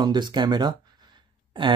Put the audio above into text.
From this camera.